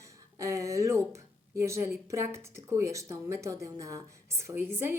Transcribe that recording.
lub jeżeli praktykujesz tą metodę na swoich zajęciach.